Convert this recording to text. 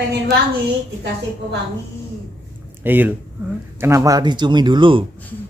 Pengen wangi, dikasih pewangi. Yul, kenapa dicumi dulu?